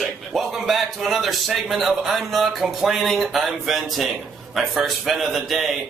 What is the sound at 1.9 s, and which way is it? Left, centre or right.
Speech, centre.